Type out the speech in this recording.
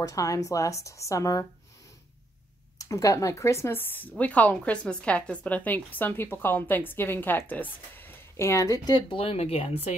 Times last summer. I've got my Christmas, we call them Christmas cactus, but I think some people call them Thanksgiving cactus. And it did bloom again. See,